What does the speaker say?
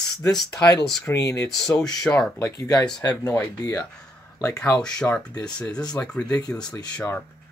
This title screen, it's so sharp, like you guys have no idea, like how sharp this is. This is like ridiculously sharp.